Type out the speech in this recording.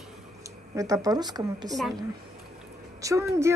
Это по-русскому писали? Да. Что он делает?